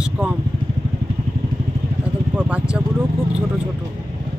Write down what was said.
কম, তাদের বাচ্চাগুলোও খুব ছোট ছোট।